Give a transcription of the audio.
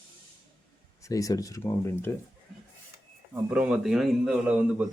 Size அடிச்சிருக்கோம் அப்படின்ட்டு. அப்புறம் பார்த்திங்கன்னா இந்த வலை வந்து.